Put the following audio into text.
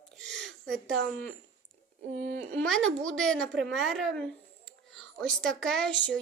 Там у мене буде, наприклад, ось таке, що.